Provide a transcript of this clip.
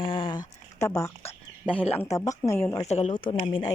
tabak. Dahil ang tabak ngayon or tagaluto namin ay